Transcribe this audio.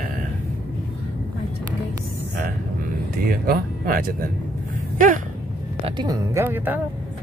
Macet, guys. Nah, dia. Oh, macet kan. Ya, tadi enggak kita.